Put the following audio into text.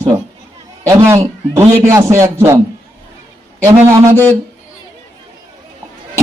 এবং বুয়েটে আছে একজন, এবং আমাদের।